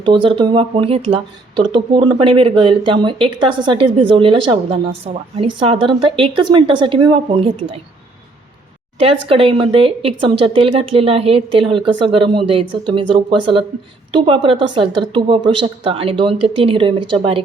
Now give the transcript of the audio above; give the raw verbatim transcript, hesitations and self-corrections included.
तो जर तुम्ही वाफवून घेतला तर तो पूर्णपणे विरघळेल, त्यामुळे एक तासासाठीच भिजवलेला साबुदाणा असावा आणि साधारणतः एकच मिनिटासाठी मी वाफवून घेतला आहे. त्याच कढईमध्ये एक चमचा तेल घातलेलं आहे. तेल हलकंसं गरम होऊ द्यायचं. तुम्ही जर उपवासाला तूप वापरत असाल तर तूप वापरू शकता आणि दोन ते तीन हिरव्या मिरच्या बारीक.